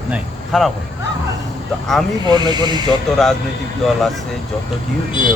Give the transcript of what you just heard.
নাই। খারাপ হয়। তো আমি মনে করি যত রাজনৈতিক দল আছে, যত।